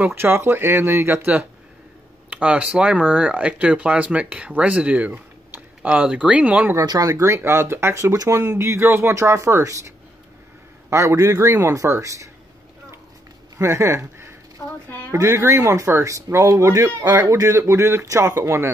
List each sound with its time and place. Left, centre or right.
0.0 s speech: right
2.2 s speech: centre
6.9 s speech: right
10.9 s speech: right
13.6 s speech: right
14.6 s a sound: left
15.0 s speech: right